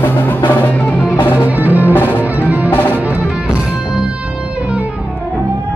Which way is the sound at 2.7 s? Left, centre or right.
Left.